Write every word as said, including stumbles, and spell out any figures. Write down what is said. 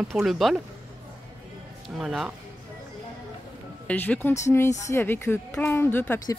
Pour le bol. Voilà. Je vais continuer ici avec plein de papiers.